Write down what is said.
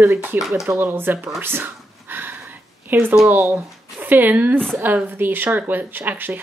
Really cute with the little zippers. Here's the little fins of the shark, which actually